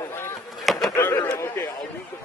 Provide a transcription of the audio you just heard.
Okay, I'll leave the.